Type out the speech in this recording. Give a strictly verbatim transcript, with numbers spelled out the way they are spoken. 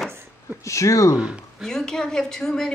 Shoe. You can't have too many.